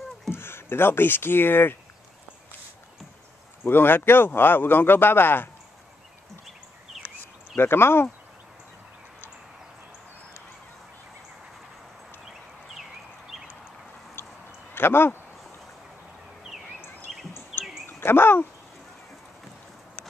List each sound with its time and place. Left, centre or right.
0.3 s speech: left
3.6 s speech: left
7.5 s speech: left
14.2 s a sound: left
14.7 s speech: left
17.8 s speech: left